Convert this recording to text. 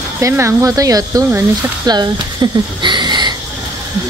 Bé mà không có tới giờ tú nữa nó sắp lờ.